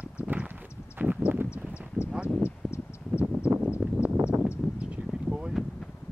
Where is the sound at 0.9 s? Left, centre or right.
Right.